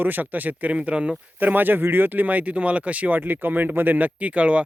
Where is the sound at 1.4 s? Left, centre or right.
Right.